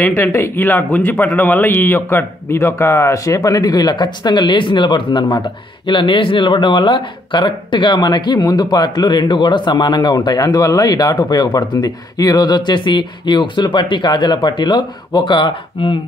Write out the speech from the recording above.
ఏంటంటే ఇలా గుంజి పట్టడం వల్ల ఈ యొక్క ఇదొక షేప్ అనేది ఇలా ఖచ్చితంగా లేచి నిలబడుతుంది అనమాట. ఇలా లేచి నిలబడడం వల్ల కరెక్ట్గా మనకి ముందు పార్ట్లు రెండు కూడా సమానంగా ఉంటాయి. అందువల్ల ఈ డాట్ ఉపయోగపడుతుంది. ఈ రోజు వచ్చేసి ఈ ఉక్సులు పట్టి కాజాల పట్టిలో ఒక